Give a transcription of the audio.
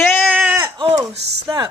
Yeah! Oh, snap.